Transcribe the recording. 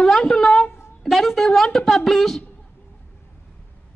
Want to know, that is, they want to publish.